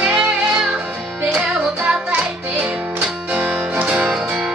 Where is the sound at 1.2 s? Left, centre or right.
Centre.